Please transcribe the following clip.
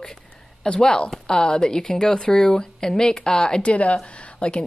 As well, that you can go through and make. I did like an